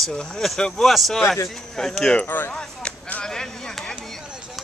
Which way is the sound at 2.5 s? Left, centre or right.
Centre.